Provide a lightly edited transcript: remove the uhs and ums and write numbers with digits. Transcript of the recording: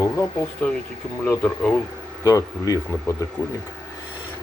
На пол ставить аккумулятор, а вот так влез на подоконник.